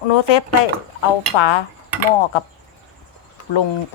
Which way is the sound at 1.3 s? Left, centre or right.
Left.